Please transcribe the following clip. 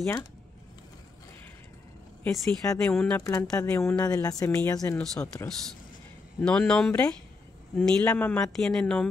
Es hija de una planta de una de las semillas de nosotros. No nombre, ni la mamá tiene nombre.